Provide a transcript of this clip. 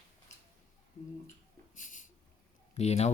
ดีนะ